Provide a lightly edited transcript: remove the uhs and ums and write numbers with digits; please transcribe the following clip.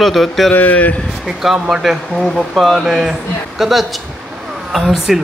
તો અત્યારે એક કામ માટે હું, પપ્પા અને કદાચ હર્ષિલ.